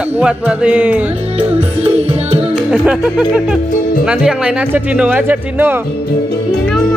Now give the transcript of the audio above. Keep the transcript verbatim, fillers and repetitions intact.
Kuat berarti. Nanti yang lain aja, Dino aja, Dino. Dino.